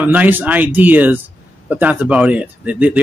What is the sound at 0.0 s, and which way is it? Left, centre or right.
Speech, centre.